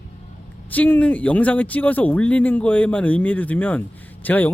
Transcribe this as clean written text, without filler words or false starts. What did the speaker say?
찍는 영상을 찍어서 올리는 거에만 의미를 두면 제가.